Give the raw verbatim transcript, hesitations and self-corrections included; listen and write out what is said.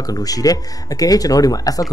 Control ရှိတယ်အကယ်ကျွန်တော်တို့ဒီမှာ effect.